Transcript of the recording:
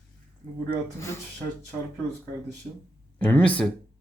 Bunu buraya atınca çarpıyoruz kardeşim. Emin misin?